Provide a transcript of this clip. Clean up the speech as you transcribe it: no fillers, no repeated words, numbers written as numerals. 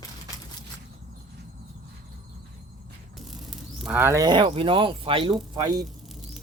มาแล้วพี่น้องไฟลุกไฟ